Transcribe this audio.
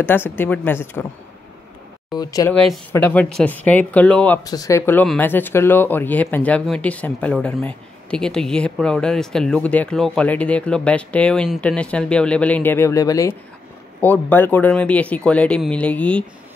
बता सकते हैं, बट मैसेज करो। तो चलो गाइस फटाफट सब्सक्राइब कर लो, आप सब्सक्राइब कर लो, मैसेज कर लो। और ये है पंजाब की मिट्टी सैम्पल ऑर्डर में, ठीक है। तो ये है पूरा ऑर्डर, इसका लुक देख लो, क्वालिटी देख लो, बेस्ट है। वो इंटरनेशनल भी अवेलेबल है, इंडिया भी अवेलेबल है, और बल्क ऑर्डर में भी ऐसी क्वालिटी मिलेगी।